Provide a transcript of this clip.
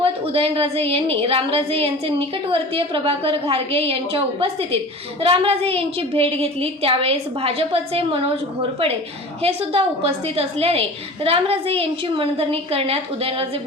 उदयनराजे यांनी रामराजे यांचे निकटवर्तीय प्रभाकर घारगे यांच्या उपस्थितीत रामराजे यांची भेट घेतली. त्यावेळेस भाजपचे मनोज घोरपडे हे सुद्धा उपस्थित असल्याने रामराजे यांची मनधरणी करण्यात उदयनराजे.